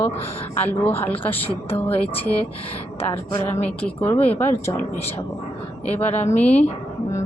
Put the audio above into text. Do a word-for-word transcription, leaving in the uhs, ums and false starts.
আলুও হালকা সিদ্ধ হয়েছে। তারপরে আমি কি করব, এবার জল মেশাবো। এবার আমি।